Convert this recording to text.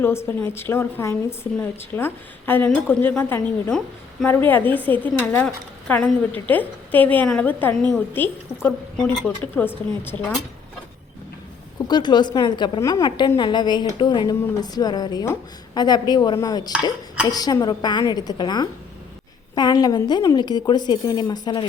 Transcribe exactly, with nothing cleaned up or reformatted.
Close பண்ணி வச்சுக்கலாம். ஒரு ஃபைவ் மினிட்ஸ் சிம்மில் வச்சுக்கலாம். அதுலேருந்து கொஞ்சமாக தண்ணி விடும். மறுபடியும் அதையும் சேர்த்து நல்லா கலந்து விட்டுட்டு தேவையான அளவு தண்ணி ஊற்றி குக்கர் மூடி போட்டு க்ளோஸ் பண்ணி வச்சிடலாம். குக்கர் க்ளோஸ் பண்ணதுக்கப்புறமா மட்டன் நல்லா வேகட்டும், ரெண்டு மூணு விசில் வர வரையும். அதை அப்படியே ஓரமாக வச்சுட்டு நெக்ஸ்ட் நம்ம ஒரு பேன் எடுத்துக்கலாம். பேனில் வந்து நம்மளுக்கு இது கூட சேர்த்த வேண்டிய மசாலா.